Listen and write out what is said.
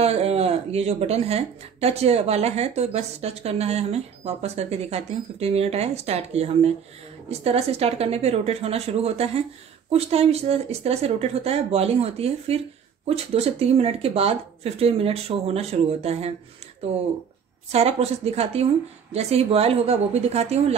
ये जो बटन है टच वाला है, तो बस टच करना है हमें। वापस करके दिखाती हूँ। 15 मिनट आया, स्टार्ट किया हमने। इस तरह से स्टार्ट करने पे रोटेट होना शुरू होता है। कुछ टाइम इस तरह से रोटेट होता है, बॉइलिंग होती है, फिर कुछ 2 से 3 मिनट के बाद 15 मिनट शो होना शुरू होता है। तो सारा प्रोसेस दिखाती हूँ, जैसे ही बॉयल होगा वो भी दिखाती हूँ।